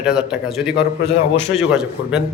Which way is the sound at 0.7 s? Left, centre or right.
Left.